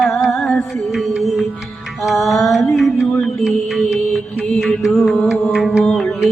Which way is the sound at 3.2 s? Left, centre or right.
Centre.